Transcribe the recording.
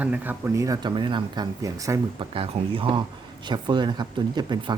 นะครับวันนี้เราจะมาแนะนำการเปลี่ยนไส้หมึกปากกาของยี่ห้อ Sheaffer นะครับตัวนี้จะเป็นฟัง